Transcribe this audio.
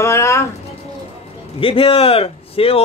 Tama na? Give here. See.